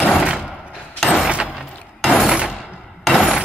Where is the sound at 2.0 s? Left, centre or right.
Centre.